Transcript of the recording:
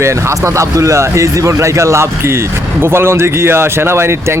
হাসনাত আব্দুল্লাহ, এই জীবন রাইখার লাভ কি? গোপালগঞ্জে গিয়া সেনাবাহিনীর ট্যাঙ্ক।